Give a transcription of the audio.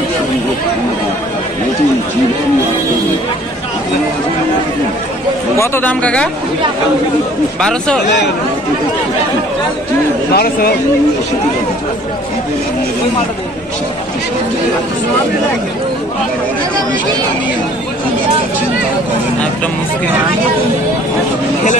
কত দাম কাকা? 1200। 1200। একটা মুসকি মাছ।